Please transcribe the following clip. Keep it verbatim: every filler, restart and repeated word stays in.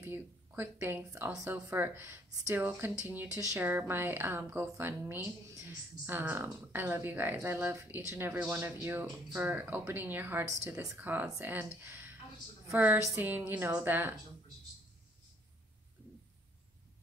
You quick thanks also for still continue to share my um, GoFundMe. Um, I love you guys. I love each and every one of you for opening your hearts to this cause and for seeing, you know, that.